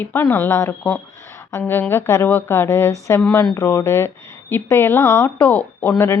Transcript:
கண்டிப்பாக நல்லாயிருக்கும். அங்கங்கே கருவக்காடு, செம்மண் ரோடு, இப்போ எல்லாம் ஆட்டோ 1 2.